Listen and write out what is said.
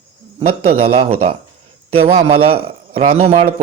मत्त झाला होता. तेव्हा आम्हाला रानोमाळ.